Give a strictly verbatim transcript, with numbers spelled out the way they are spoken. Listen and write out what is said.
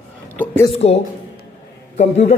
तो इसको कंप्यूटर।